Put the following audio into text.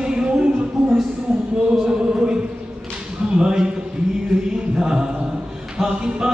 Ngayon ang puso ko'y may kapiling na. Bakit ba?